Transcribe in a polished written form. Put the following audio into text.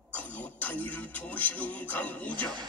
このたぎる闘志の向かう王者。